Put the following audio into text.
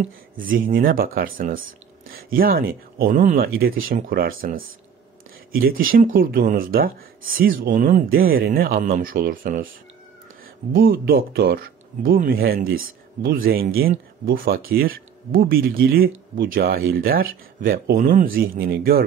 Zihnine bakarsınız. Yani onunla iletişim kurarsınız. İletişim kurduğunuzda siz onun değerini anlamış olursunuz. Bu doktor, bu mühendis, bu zengin, bu fakir, bu bilgili, bu cahil der ve onun zihnini görmeye